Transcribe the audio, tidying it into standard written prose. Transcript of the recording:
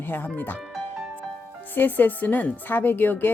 해야 합니다. CSS는 400여 개.